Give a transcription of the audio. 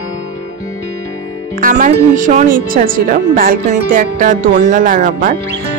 আমার ভীষণ ইচ্ছা ছিল ব্যালকনিতে একটা দোলনা লাগাবার।